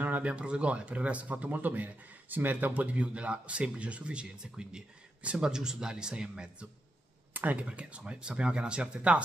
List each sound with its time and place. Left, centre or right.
0.2 s a man's voice: right